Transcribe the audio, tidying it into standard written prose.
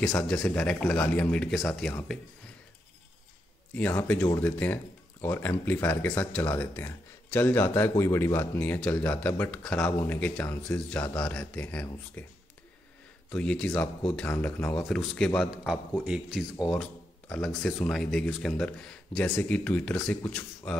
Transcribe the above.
के साथ जैसे डायरेक्ट लगा लिया, मिड के साथ यहाँ पे जोड़ देते हैं और एम्पलीफायर के साथ चला देते हैं। चल जाता है, कोई बड़ी बात नहीं है, चल जाता है, बट ख़राब होने के चांसेस ज़्यादा रहते हैं उसके। तो ये चीज़ आपको ध्यान रखना होगा। फिर उसके बाद आपको एक चीज़ और अलग से सुनाई देगी उसके अंदर, जैसे कि ट्विटर से कुछ